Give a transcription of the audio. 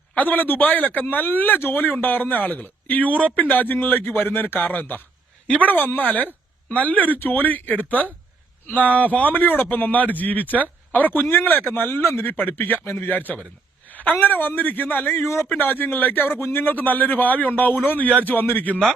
അതുപോലെ ദുബായിലൊക്കെ നല്ല ജോലി ഉണ്ടാകുന്ന ആളുകൾ ഈ യൂറോപ്യൻ രാജ്യങ്ങളിലേക്ക് വരുന്നതിന് കാരണം എന്താ? ഇവിടെ വന്നാല് നല്ലൊരു ജോലി എടുത്ത് ഫാമിലിയോടൊപ്പം നന്നായിട്ട് ജീവിച്ച് അവരുടെ കുഞ്ഞുങ്ങളെയൊക്കെ നല്ല നിലയിൽ പഠിപ്പിക്കാം എന്ന് വിചാരിച്ചാ വരുന്നത്. അങ്ങനെ വന്നിരിക്കുന്ന, അല്ലെങ്കിൽ യൂറോപ്യൻ രാജ്യങ്ങളിലേക്ക് അവരുടെ കുഞ്ഞുങ്ങൾക്ക് നല്ലൊരു ഭാവി ഉണ്ടാവൂലോ എന്ന് വിചാരിച്ച് വന്നിരിക്കുന്ന.